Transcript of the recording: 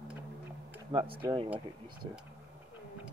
It's not staring like it used to.